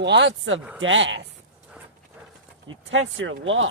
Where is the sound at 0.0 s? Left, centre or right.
Right.